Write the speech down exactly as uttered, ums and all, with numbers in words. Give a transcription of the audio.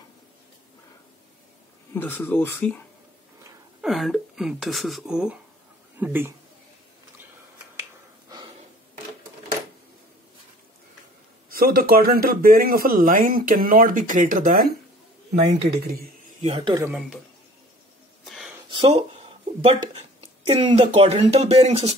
This is O C and this is O D. So the quadrantal bearing of a line cannot be greater than ninety degree. You have to remember. So, but in the quadrantal bearing system,